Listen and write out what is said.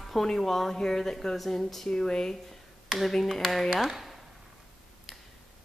Pony wall here that goes into a living area.